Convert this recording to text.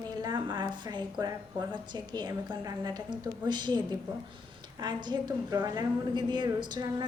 নিলাম। আর ফ্রাই করার পর হচ্ছে কি আমি এখন রান্নাটা কিন্তু বসিয়ে দিব। আর যেহেতু ব্রয়লার মুরগি দিয়ে রোস্ট রান্না।